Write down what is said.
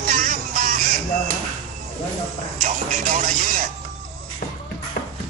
តាមបាចង់ឌឺដងដល់យើង។